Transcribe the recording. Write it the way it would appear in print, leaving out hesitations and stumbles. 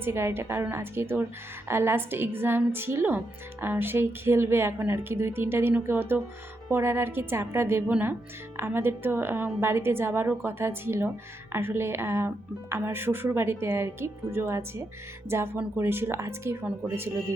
গাড়িটা, কারণ আজকেই তোর লাস্ট এক্সাম ছিল, সেই খেলবে এখন আর কি। 2-3টা দিন ওকে অত পড়ার আর কি চাপটা দেবো না। আমাদের তো বাড়িতে যাওয়ারও কথা ছিল, আসলে আমার শ্বশুর বাড়িতে আর কি পুজো আছে, যা ফোন করেছিল, আজকেই ফোন করেছিল।